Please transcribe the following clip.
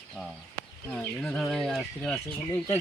হ্যাঁ, বিভিন্ন ধরনের আইসক্রিম আছে, কিন্তু এইটা।